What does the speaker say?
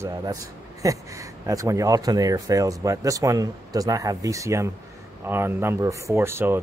That's when your alternator fails. But this one does not have VCM on number 4, so